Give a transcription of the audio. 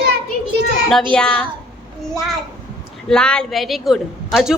નવ્યા? લાલ. લાલ, very good. હજુ?